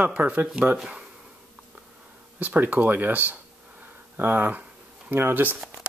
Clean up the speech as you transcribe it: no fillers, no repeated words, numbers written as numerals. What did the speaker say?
Not perfect, but it's pretty cool, I guess. You know, just